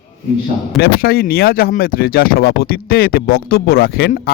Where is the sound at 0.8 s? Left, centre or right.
Left.